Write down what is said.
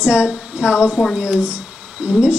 Set California's emissions.